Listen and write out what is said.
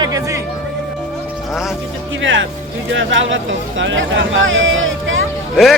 এ।